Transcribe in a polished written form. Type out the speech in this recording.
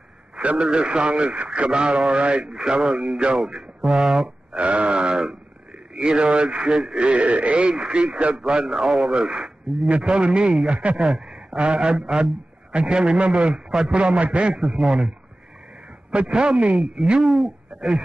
Some of the songs come out all right, and some of them don't. Well, You know, age creeps up on all of us. You're telling me. I can't remember if I put on my pants this morning. But tell me, you